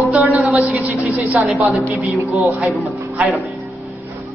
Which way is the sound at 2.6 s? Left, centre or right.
Centre.